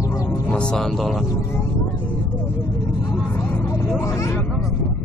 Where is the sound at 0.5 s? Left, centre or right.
Centre.